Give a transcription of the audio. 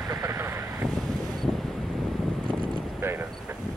Niner.